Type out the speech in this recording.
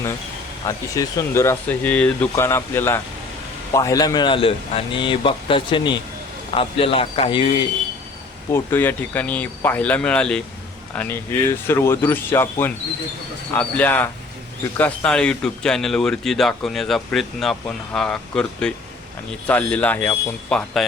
अतिशय सुंदर असं हे दुकान आपल्याला पाहायला मिळालं आणि बघता क्षणी आपल्याला काही फोटो या ठिकाणी पाहायला मिळाले आणि हे सर्व दृश्य आपण आपल्या विकास नाळे यूट्यूब चॅनलवरती दाखवण्याचा प्रयत्न आपण हा करतोय आणि चाललेला आहे, आपण पाहताय.